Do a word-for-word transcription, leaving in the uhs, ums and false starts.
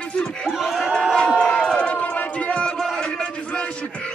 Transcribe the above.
E você entendeu? Sabe como é que é agora a rima de slash?